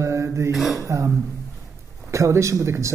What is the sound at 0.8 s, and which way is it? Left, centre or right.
Speech, right.